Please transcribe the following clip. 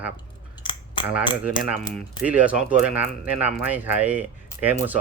ครับ ทางร้านก็คือแนะนำที่เหลือ 2 ตัวจากนั้น แนะนำให้ใช้แท้มือ